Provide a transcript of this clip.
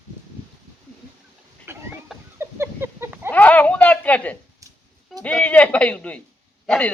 હા, હું દાંત કાઢે બી જાય ભાઈ ડોઈ તારી.